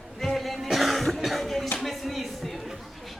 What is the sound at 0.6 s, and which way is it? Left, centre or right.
Cough, centre.